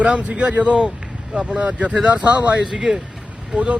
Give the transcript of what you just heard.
پروگرام سیگا، جدوں اپنا جتھے دار صاحب آئے سیگے اودوں۔